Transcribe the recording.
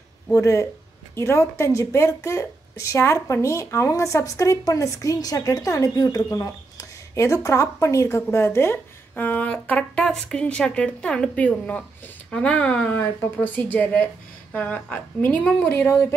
ஒரு 25 பேருக்கு ஷேர் பண்ணி அவங்க சப்ஸ்கிரைப் பண்ண ஸ்க்ரீன்ஷாட் எடுத்து அனுப்பி விட்ருக்கணும். எதுவும் க்ராப் பண்ணியிருக்கக்கூடாது. கரெக்டாக ஸ்க்ரீன்ஷாட் எடுத்து அனுப்பி விடணும். அதான் இப்போ ப்ரொசீஜரு. மினிமம் ஒரு 20 பேர்.